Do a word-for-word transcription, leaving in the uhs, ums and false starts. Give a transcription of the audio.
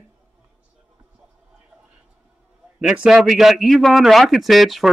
Next up, we got Ivan Rakitic for